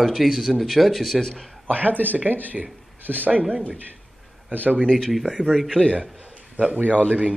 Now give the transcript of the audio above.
Jesus in the church says, I have this against you. It's the same language. And so we need to be very, very clear that we are living.